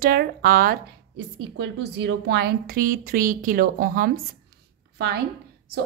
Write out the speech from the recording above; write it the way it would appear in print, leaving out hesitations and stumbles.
R is equal to 0.33 kiloohms. Fine. So